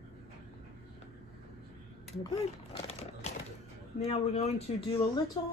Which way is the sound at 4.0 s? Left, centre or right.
Centre.